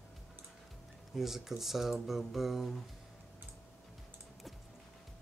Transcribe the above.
Music and sound, boom, boom.